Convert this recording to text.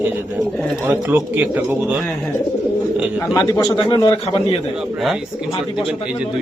এই যে দেন, অনেক লক্ষ্মী একটা কবুতর। হ্যাঁ হ্যাঁ। এই যে আর মাটি বসা থাকলে নরে খাবার নিয়ে দেয়। হ্যাঁ, স্ক্রিনশট দিবেন। এই যে।